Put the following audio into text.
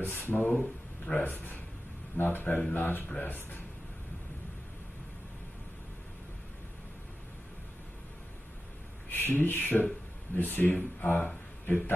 Small breast, not very large breast. She should receive a